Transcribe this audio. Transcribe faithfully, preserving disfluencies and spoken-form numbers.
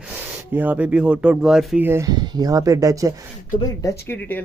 यहाँ पे भी होटो ड्वार्फी है, यहाँ पे डच है। तो भाई डच की डिटेल।